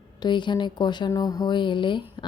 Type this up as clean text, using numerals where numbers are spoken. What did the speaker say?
তো এখানে কষানো হয়ে এলে।